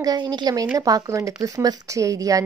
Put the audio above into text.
இன்றைக்கி நம்ம என்ன பார்க்குறோம், இந்த Christmas tree idea.